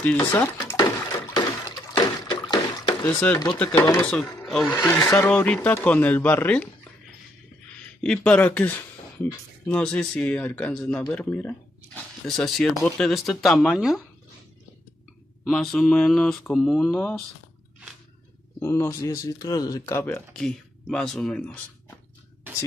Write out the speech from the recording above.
Utilizar. Ese es el bote que vamos a utilizar ahorita con el barril. Y para que, no sé si alcancen a ver, miren, es así el bote de este tamaño, más o menos como unos 10 litros se cabe aquí, más o menos.